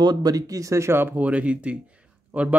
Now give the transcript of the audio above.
बहुत बारीकी से शार्प हो रही थी। और।